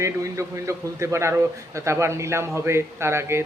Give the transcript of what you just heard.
Trade window ফুইন্ডো খুলতে পারে আরও, তারপর নিলাম হবে তার আগে।